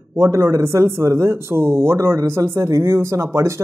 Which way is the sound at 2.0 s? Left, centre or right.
Right.